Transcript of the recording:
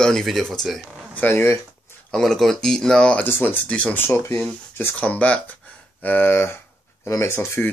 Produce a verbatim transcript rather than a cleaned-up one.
The only video for today. So anyway, I'm gonna go and eat now. I just went to do some shopping, just come back. Uh, gonna make some food.